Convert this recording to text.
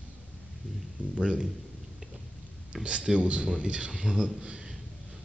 Really. It still was funny.